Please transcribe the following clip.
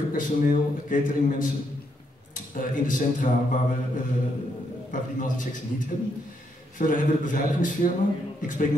Personeel, cateringmensen in de centra waar we die multichecks niet hebben. Verder hebben we de beveiligingsfirma. Ik spreek